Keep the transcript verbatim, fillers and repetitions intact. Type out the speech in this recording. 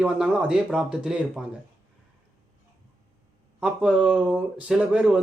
வந்தாங்களோ அதே பிராப்தத்திலே இருப்பாங்க. அப்போ சில பேர் வந்து.